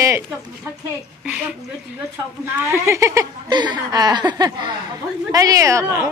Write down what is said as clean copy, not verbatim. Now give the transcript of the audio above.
À.